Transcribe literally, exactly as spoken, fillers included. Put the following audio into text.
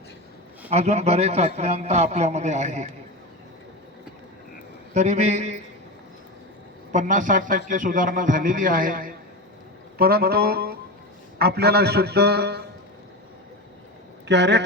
अजून बरेच अज्ञानता आपल्यामध्ये आहे. तरी बी पन्नास साठ टक्के सुधारणा झालेली आहे, परंतु आपल्याला शुद्ध कॅरेट.